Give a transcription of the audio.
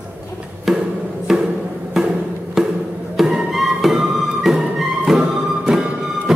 (no speech)